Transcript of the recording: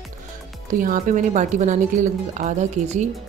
तो यहाँ पे मैंने बाटी बनाने के लिए लगभग आधा केजी।